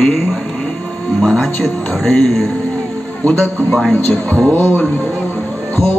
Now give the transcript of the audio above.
मनाचे धडेर उदक बांयचे खोल खोल.